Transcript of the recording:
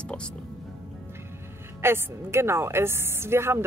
Posten. Essen, genau. Wir haben